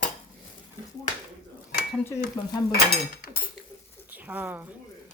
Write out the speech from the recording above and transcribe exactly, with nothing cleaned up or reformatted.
참치김밥 삼분의 일. 자.